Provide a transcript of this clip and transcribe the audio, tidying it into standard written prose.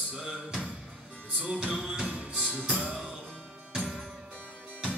Said it's all going to hell.